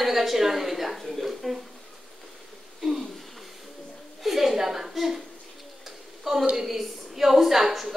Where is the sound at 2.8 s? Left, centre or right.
Centre.